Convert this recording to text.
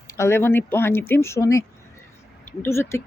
Але вони погані тим, що вони дуже такі.